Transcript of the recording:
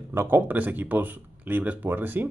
No compres equipos libres por RSIM.